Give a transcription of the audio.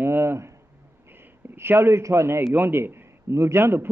ཤར་ལྷོའི་ཕྱོགས་ནས་ཡོང་སྟེ་ནུབ་བྱང་དུ་འཕུར།